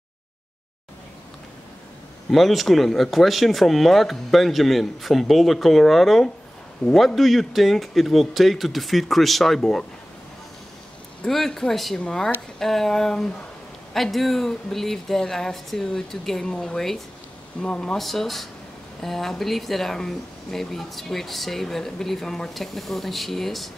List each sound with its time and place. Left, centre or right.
2.3 s speech: centre
11.2 s speech: centre